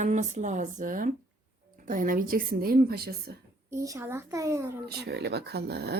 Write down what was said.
Yanması lazım. Dayanabileceksin değil mi paşası? İnşallah dayanırım. Şöyle bakalım.